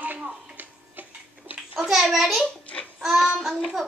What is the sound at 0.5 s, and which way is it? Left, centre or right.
Tick-tock, right.